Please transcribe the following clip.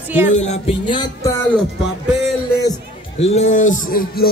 Lo de la piñata, los papeles, los.